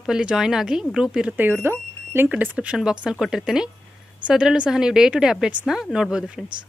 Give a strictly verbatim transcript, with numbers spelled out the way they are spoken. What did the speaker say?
ಅಲ್ಲಿ ಜಾಯ್ನ್ ಆಗಿ. ಗ್ರೂಪ್ ಇರುತ್ತೆ ಇವ್ರದ್ದು, ಲಿಂಕ್ ಡಿಸ್ಕ್ರಿಪ್ಷನ್ ಬಾಕ್ಸ್ನಲ್ಲಿ ಕೊಟ್ಟಿರ್ತೀನಿ. ಸೊ ಅದರಲ್ಲೂ ಸಹ ನೀವು day to day ಅಪ್ಡೇಟ್ಸ್ನ ನೋಡ್ಬೋದು ಫ್ರೆಂಡ್ಸ್.